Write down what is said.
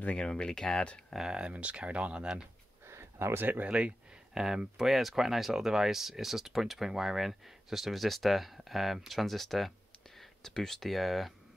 I don't think anyone really cared, and then just carried on, and then that was it really. But yeah, it's quite a nice little device. It's just point-to-point wiring, just a resistor, transistor to boost the